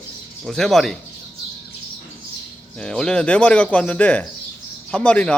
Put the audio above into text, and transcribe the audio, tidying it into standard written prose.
요 세 마리. 예, 원래는 네 마리 갖고 왔는데 한 마리는.